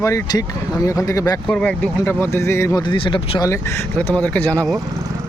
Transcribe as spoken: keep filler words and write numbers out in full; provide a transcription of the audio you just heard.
পারি ঠিক আমি ওখান থেকে ব্যাক করবো এক দু ঘন্টার মধ্যে, যদি এর মধ্যে দিয়ে সেটা চলে তাহলে তোমাদেরকে জানাবো।